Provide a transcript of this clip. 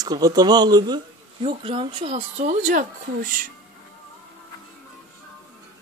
Psikopata bağladı. Yok Ramço hasta olacak kuş.